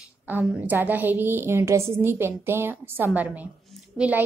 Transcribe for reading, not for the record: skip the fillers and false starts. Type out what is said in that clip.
हम ज़्यादा heavy dresses नहीं पहनते हैं समर में। We like.